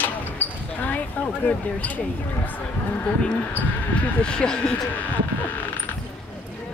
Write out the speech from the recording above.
Oh good, there's shade. I'm going to the shade.